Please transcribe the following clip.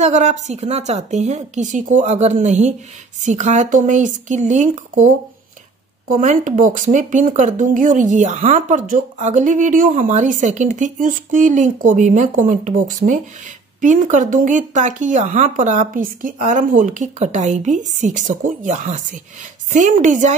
अगर आप सीखना चाहते हैं, किसी को अगर नहीं सीखा है तो मैं इसकी लिंक को कमेंट बॉक्स में पिन कर दूंगी और यहाँ पर जो अगली वीडियो हमारी सेकंड थी उसकी लिंक को भी मैं कमेंट बॉक्स में पिन कर दूंगी, ताकि यहाँ पर आप इसकी आर्म होल की कटाई भी सीख सको। यहाँ से सेम डिजाइन।